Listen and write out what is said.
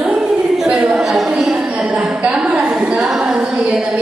Pero aquí, tras cámaras estábamos y ella también.